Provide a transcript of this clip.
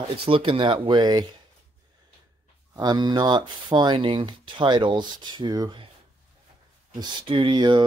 It's looking that way. I'm not finding titles to the studio.